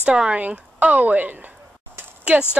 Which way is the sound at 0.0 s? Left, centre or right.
Centre.